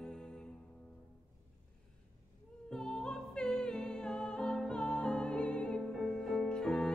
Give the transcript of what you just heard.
No.